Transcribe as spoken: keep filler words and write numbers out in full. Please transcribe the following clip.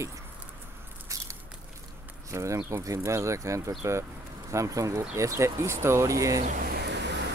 Să vedem cum filmează, pentru că Samsung-ul este istorie.